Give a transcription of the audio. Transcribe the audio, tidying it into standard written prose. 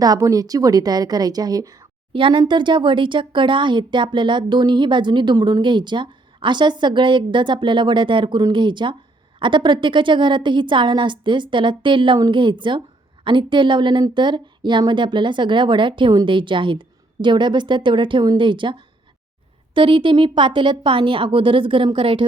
दाबून याची वडी तयार करायची आहे. यानंतर ज्या वडीच्या कडा आहेत त्या आपल्याला दोन्हीही बाजूनी दुमडून घ्यायच्या. अशाच सगळ्या एकदाच आपल्याला वड्या तयार करून घ्यायच्या. आता प्रत्येकाच्या घरात ही चाळण असतेच, त्याला तेल लावून घ्यायचं आणि तेल लावल्यानंतर यामध्ये आपल्याला सगळ्या वड्या ठेवून द्यायच्या आहेत. जेवढ्या बसतात तेवढ्या ठेवून द्यायच्या. तरी ते मी पातेल्यात पाणी अगोदरच गरम करायला.